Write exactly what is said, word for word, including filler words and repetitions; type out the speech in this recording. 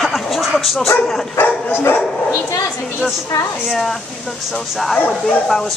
He just looks so sad, doesn't he? He does. I think he's He just, depressed. Yeah, he looks so sad. I would be if I was.